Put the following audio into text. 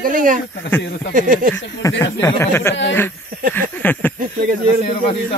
Galing ah. Nakasiro sa pilit. Nakasiro kasi sa pilit. Nakasiro kasi sa